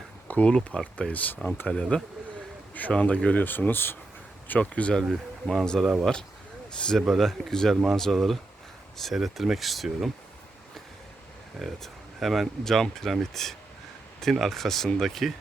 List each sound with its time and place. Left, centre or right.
0.3 s speech: left
0.7 s speech: centre
1.1 s speech: left
4.7 s speech: left
5.5 s speech: centre
5.8 s speech: centre
6.7 s speech: centre
7.1 s speech: centre
11.6 s speech: centre